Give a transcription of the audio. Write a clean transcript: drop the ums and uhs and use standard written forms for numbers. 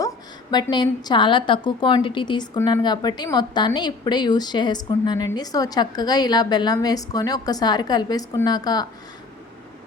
But నేను చాలా తక్కువ క్వాంటిటీ తీసుకున్నాను కాబట్టి మొత్తాన్ని ఇప్పుడే యూస్ చేసేసుకుంటున్నానండి. సో చక్కగా ఇలా బెల్లం వేసుకొని ఒక్కసారి కలిపేసుకున్నాక.